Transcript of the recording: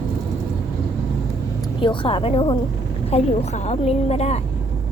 ผิวขาวไหมทุกคน ใครผิวขาวมิ้นมาได้